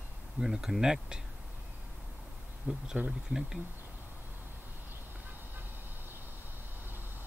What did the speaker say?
We're going to connect. Oops, it's already connecting.